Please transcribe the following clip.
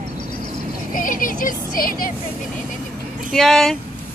He just stayed there for a minute and then he moved. Yeah.